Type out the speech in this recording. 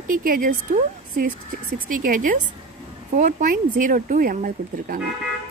30 kgs to 60 kgs 4.02 ml கொடுத்துருக்காங்க.